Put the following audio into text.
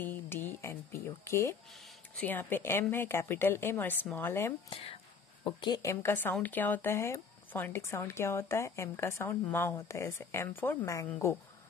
D and P. Okay, so यहाँ पे M है, कैपिटल M और small m। Okay, M का साउंड क्या होता है, फोनेटिक साउंड क्या होता है? M का साउंड माँ होता है, जैसे M for mango.